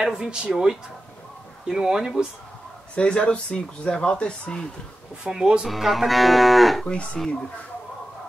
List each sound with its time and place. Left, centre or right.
0.0 s speech: centre
1.7 s speech: centre
3.0 s speech: left
5.2 s speech: centre
5.7 s livestock: centre